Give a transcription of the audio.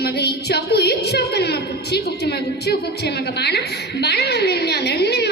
ಮಗ ಇಕ್ಷ್ವಾಕು, ಇಕ್ಷ್ವಾಕನ ಮಗ ಕುಕ್ಷಿ, ಕುಕ್ಷಿ ಮಗ ಕುಕ್ಷಿ, ಕುಕ್ಷಿ ಮಗ ಬಾಣ, ಬಾಣನ.